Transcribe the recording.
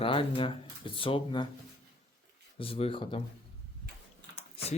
Пральня, підсобна з виходом.